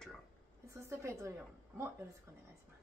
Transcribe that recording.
そして Patreon もよろしくお願いします。